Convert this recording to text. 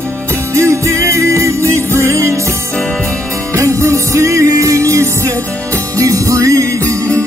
You gave me grace, and from sin you set me free.